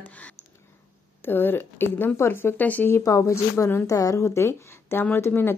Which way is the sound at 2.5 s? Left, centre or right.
Left.